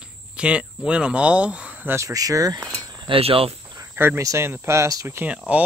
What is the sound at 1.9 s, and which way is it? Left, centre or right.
Speech, right.